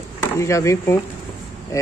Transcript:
E já vem com